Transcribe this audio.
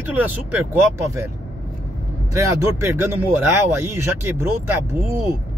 Título da Supercopa, velho. Treinador pegando moral aí, já quebrou o tabu.